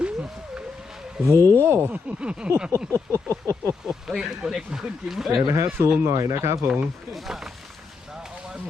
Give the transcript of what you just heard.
โอ้โห เฮ้ยไอ้ตัวเล็กขึ้นจริง เดี๋ยวนะฮะซูมหน่อยนะครับผม